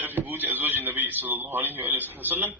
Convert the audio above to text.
في بيوت أزواج النبي صلى الله عليه وآله وسلم.